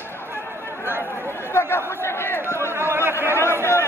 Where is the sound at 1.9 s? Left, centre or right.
Left.